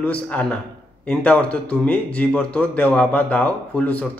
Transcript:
ফুলুস আনা। ইনতা অর্থ তুমি, জিব অর্থ দেওয়া বা দাও, ফুলুস অর্থ।